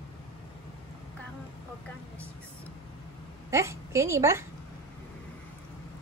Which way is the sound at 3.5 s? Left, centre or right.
Centre.